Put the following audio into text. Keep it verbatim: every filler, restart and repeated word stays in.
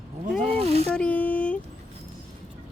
네, 몽돌이.